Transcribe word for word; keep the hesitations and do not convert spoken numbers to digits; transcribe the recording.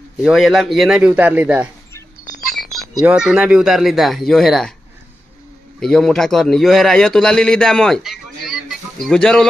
यो येला येना बी उतार लीधा, यो तुना बी उतार लीधा, यो हेरा यो मोठा कर यो हेरा यो तुला ली लीधा मोय गुजर.